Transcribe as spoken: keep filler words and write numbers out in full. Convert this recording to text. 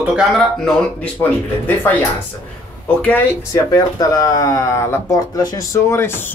Fotocamera non disponibile, défaillance. Ok, si è aperta la, la porta dell'ascensore.